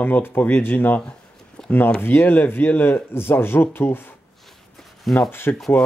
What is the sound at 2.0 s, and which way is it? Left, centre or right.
A man's voice, left.